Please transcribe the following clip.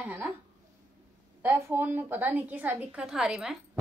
है ना, तो फोन में पता नहीं किसा दिक्कत आ रही मैं।